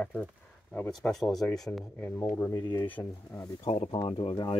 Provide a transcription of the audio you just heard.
With specialization in mold remediation be called upon to evaluate.